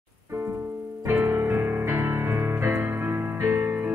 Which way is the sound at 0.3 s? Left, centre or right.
Right.